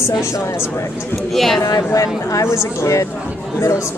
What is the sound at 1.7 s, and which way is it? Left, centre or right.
Speech, left.